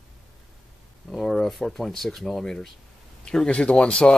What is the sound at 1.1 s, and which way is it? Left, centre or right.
Speech, centre.